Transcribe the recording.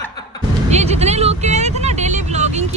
ये जितने लोग कह रहे थे ना डेली व्लॉगिंग की।